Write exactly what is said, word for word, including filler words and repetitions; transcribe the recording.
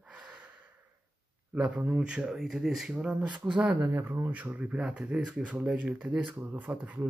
La pronuncia, i tedeschi vorranno scusare la mia pronuncia orripilante tedesco, io so leggere il tedesco perché ho fatto filologia.